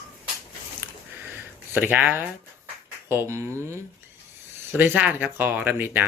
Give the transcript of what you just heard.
สวัสดีครับ ผมสเปซ่านะครับคอรัมนิดนะ